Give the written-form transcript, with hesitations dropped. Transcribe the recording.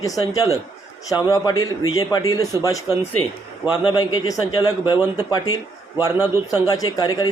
संचालक शामराव पाटील, विजय पाटील, सुभाष कनसे, वारणा बँकेचे संचालक बळवंत पाटील, वारणा दूध संघाचे कार्यकारी.